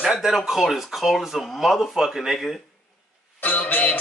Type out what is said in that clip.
That denim coat is cold as a motherfucker, nigga.